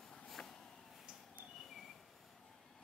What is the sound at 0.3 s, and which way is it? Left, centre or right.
Vehicle, centre.